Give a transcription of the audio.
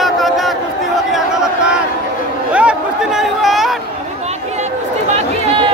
कुश्ती हो गया, गलत बात। कुश्ती नहीं हुआ, बाकी है, कुश्ती बाकी है।